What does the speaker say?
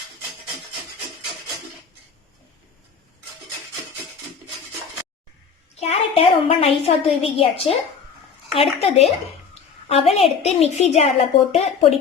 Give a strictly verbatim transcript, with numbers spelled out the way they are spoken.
கேரட்டை ரொம்ப நைஸாக துருவியாச்சு. அடுத்தது அவல் எடுத்து மிக்சி ஜாரில் போட்டு பொடி.